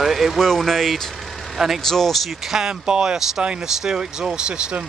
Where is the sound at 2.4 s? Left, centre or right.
Centre.